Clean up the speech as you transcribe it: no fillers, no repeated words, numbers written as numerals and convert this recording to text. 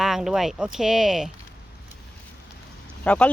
ล่างด้วย โอเค เราก็